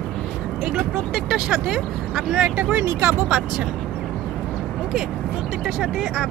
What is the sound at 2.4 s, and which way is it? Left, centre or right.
Speech, right.